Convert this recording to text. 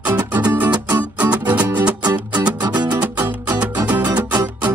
(no speech)